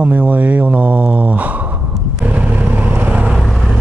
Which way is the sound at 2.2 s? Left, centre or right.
Right.